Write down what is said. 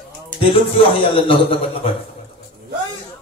Te lu mu fi wax Yàlla na ko def.